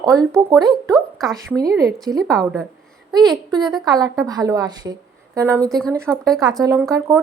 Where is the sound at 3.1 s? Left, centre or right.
Centre.